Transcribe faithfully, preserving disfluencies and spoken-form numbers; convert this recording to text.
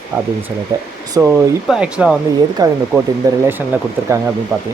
அப்படின்னு சொல்லிட்டு. ஸோ இப்போ ஆக்சுவலாக வந்து எதுக்காக இந்த கோட் இந்த ரிலேஷனில் கொடுத்துருக்காங்க அப்படின்னு பார்த்தீங்கன்னா.